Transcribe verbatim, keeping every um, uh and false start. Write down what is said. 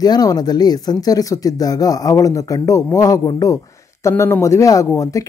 ಉದ್ಯಾನವನದಲ್ಲಿ ಸಂಚರಿಸುತ್ತಿದ್ದಾಗ ಅವಳನ್ನು ಕಂಡು ಮೋಹಗೊಂಡು ತನ್ನನ್ನು ಮದುವೆ ಆಗುವಂತೆ.